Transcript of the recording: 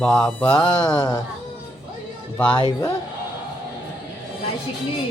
बाबा बाय ब. नाही शिकली.